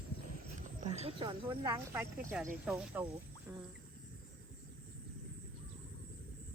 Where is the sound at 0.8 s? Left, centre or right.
Centre.